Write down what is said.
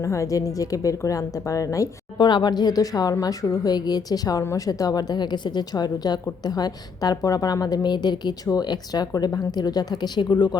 হয় যে নিজেকে বের করে আনতে পারে নাই। তারপর আবার যেহেতু শাওয়াল মাস শুরু হয়ে গিয়েছে, শাওয়াল মাসে তো আবার দেখা গেছে যে 6 রোজা করতে হয়। তারপর আবার আমাদের মেয়েদের কিছু এক্সট্রা করে ভাঙতি রোজা থাকে, সেগুলো।